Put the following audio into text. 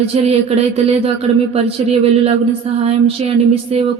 పరిచర్య ఎక్కడైతే లేదో అక్కడ మీ పరిచర్య వెళ్ళులాగున సహాయం చేయండి. మీ సేవ.